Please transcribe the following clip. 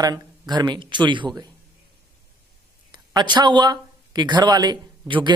घर में चोरी हो गई। अच्छा हुआ कि घर वाले जो।